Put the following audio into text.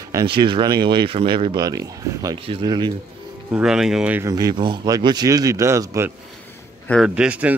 And she's running away from everybody. Like, she's literally running away from people. Like, which she usually does, but her distance.